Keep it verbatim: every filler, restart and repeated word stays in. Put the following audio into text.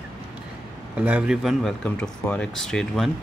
Hello everyone, welcome to Forex Trade One.